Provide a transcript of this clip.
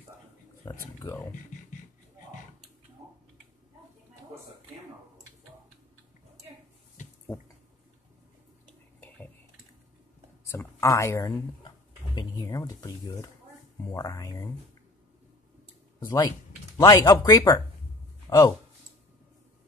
Let's go. Okay. Some iron up in here, which is pretty good. More iron. There's light. Light! Oh, creeper! Oh.